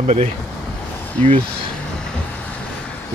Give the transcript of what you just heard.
Somebody use.